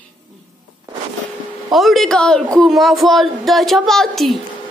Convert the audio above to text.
Kurma for the chapati.